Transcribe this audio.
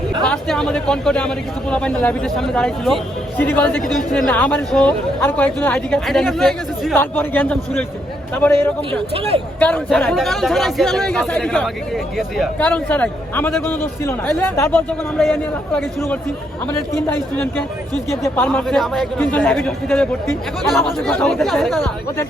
ফার্স্টে আমাদের কনকর্ডে আমাদের কিছু পোলাপাইন ল্যাবিটের সামনে দাঁড়াইছিল, সিটি কলেজে কিছু স্টুডেন্ট আমার সহ আর কয়েকজনের আইডি কার্ড ছিঁড়ে নিচ্ছে। তারপরে গ্যাঞ্জাম শুরু হয়েছে। তারপরে এরকম কারণ ছাড়াই আমাদের কোনো দোষ ছিল না। তারপর যখন আমরা এ নিয়ে লাগালাগি শুরু করছি, আমাদের তিনটা স্টুডেন্টকে সুইচ গেট দিয়ে পার মারছে, তিনজন ল্যাবএইড হসপিটালে ভর্তি। আর আমাদের কথা ওদের।